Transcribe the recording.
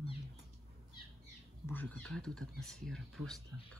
Боже, какая тут атмосфера, просто.